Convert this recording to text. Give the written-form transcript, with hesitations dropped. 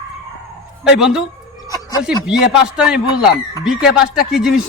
এই বন্ধু, বলছি বিএ পাসটা আমি বুঝলাম, বিকে পাসটা কি জিনিস?